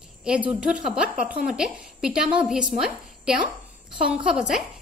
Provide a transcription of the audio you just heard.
এই যুদ্ধোৎসৱত প্ৰথমতে পিতামহ ভীষ্মই তেওঁ শংখ বজাই।